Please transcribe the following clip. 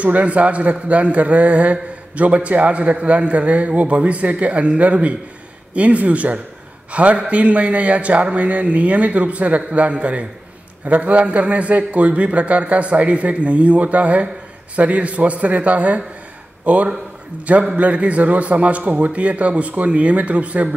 Students आज रक्तदान कर रहे हैं, जो बच्चे आज रक्तदान कर रहे हैं वो भविष्य के अंदर भी इन फ्यूचर हर 3 महीने या 4 महीने नियमित रूप से रक्तदान करें। रक्तदान करने से कोई भी प्रकार का साइड इफेक्ट नहीं होता है, शरीर स्वस्थ रहता है और जब ब्लड की ज़रूरत समाज को होती है तब उसको नियमित रूप से।